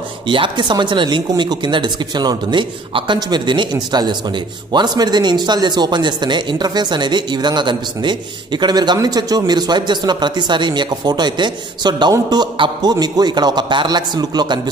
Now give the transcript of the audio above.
ఈ యాప్కి సంబంధించిన లింక్ మీకు కింద డిస్క్రిప్షన్లో ఉంటుంది. అక్కడి నుంచి మీరు దీన్ని ఇన్స్టాల్ చేసుకోండి. వన్స్ మీరు దీన్ని ఇన్స్టాల్ చేసి ఓపెన్ చేస్తేనే ఇంటర్ఫేస్ అనేది ఈ విధంగా కనిపిస్తుంది. ఇక్కడ మీరు గమనించవచ్చు, మీరు స్వైప్ చేస్తున్న ప్రతిసారి మీ యొక్క ఫోటో అయితే so down to up మీకు ఇక్కడ ఒక పారలాక్స్ లుక్ లో కనిపిస్తుంది.